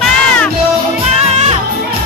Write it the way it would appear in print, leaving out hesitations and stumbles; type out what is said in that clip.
Pa!